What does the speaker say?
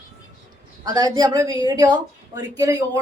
അതായത് നമ്മുടെ വീഡിയോ ഒരിക്കലും.